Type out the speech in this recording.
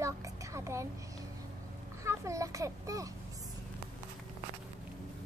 Log cabin. Have a look at this.